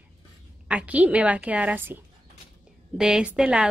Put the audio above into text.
Aquí me va a quedar así. De este lado.